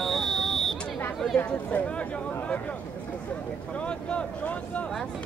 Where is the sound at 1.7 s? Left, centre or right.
Left.